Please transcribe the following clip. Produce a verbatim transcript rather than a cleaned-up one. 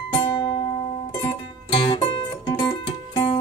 (no speech)